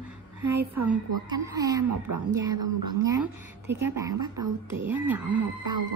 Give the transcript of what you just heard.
Hai phần của cánh hoa, một đoạn dài và một đoạn ngắn, thì các bạn bắt đầu tỉa nhọn một đầu.